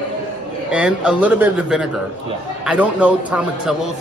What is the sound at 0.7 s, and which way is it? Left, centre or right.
A man's voice, centre.